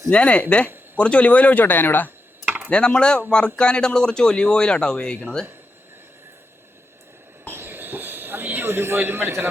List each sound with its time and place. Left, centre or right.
0.1 s speech: left
2.6 s speech: left
7.4 s a sound: right